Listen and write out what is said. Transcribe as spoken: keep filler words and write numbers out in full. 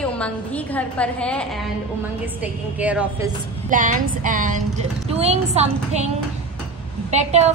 उमंग भी घर पर है and Umang is taking care of his plants and doing something better.